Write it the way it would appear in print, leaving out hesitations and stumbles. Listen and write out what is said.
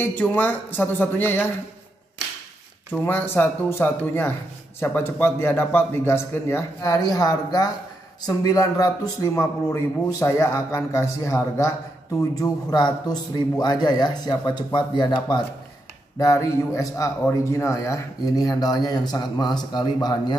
Ini cuma satu-satunya ya. Cuma satu-satunya. Siapa cepat dia dapat, digaskan ya. Dari harga 950.000 saya akan kasih harga 700.000 aja ya. Siapa cepat dia dapat. Dari USA original ya. Ini handalnya yang sangat mahal sekali bahannya.